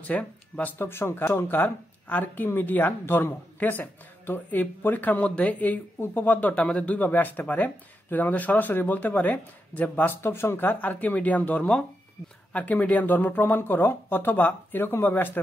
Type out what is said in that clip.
হচ্ছে বাস্তব সংখ্যার আর্কিমিডিয়ান ধর্ম, ঠিক আছে। তো এই পরীক্ষার মধ্যে এই উপপাদ্যটা আমাদের দুইভাবে আসতে পারে। যদি আমাদের সরাসরি বলতে পারে যে বাস্তব সংখ্যার আর্কিমিডিয়ান ধর্ম প্রমাণ করো, অথবা এরকম ভাবে আসতে